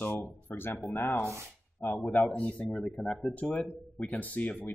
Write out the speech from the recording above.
So, for example, now, without anything really connected to it, we can see if we